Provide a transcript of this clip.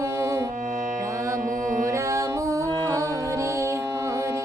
Ram Ram Hare Hare.